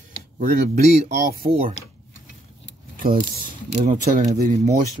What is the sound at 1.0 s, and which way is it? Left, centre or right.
Speech, right.